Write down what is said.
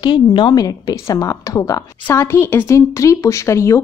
9 पे समाप्त होगा। साथ ही इस दिन त्रिपुष्कर योग।